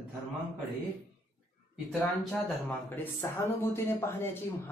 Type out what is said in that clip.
धर्मांकडे, इतरांच्या धर्मांकडे सहानुभूतीने पाहण्याची.